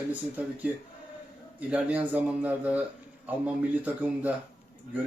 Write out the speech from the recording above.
Kendisini tabii ki ilerleyen zamanlarda Alman milli takımında.